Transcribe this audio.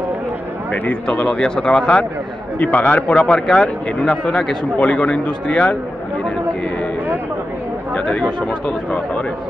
Venir todos los días a trabajar y pagar por aparcar en una zona que es un polígono industrial y en el que, ya te digo, somos todos trabajadores.